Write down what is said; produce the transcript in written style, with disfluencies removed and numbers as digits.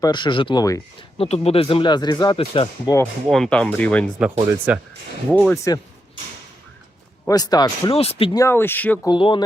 Перший житловий. Ну, тут буде земля зрізатися, бо вон там рівень знаходиться вулиці. Ось так. Плюс підняли ще колони.